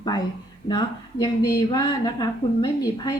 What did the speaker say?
ไปเนาะยังดีว่านะคะคุณไม่มีไพ่